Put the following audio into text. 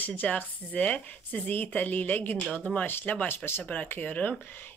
Sıcak size. Sizi Yiğit Ali ile Gündoğdu Marşı'yla baş başa bırakıyorum.